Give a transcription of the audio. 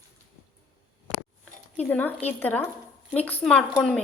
ಇದನ್ನು ಈ ಥರ ಮಿಕ್ಸ್ ಮಾಡ್ಕೊಂಡ್ಮೇಲೆ.